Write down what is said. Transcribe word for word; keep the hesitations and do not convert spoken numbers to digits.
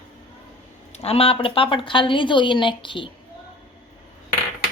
આમાં આપણે પાપડ ખાર લીધો એ નાખી.